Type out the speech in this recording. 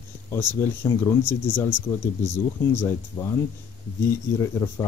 Aus welchem Grund Sie die Salzgrotte besuchen, seit wann, wie Ihre Erfahrungen.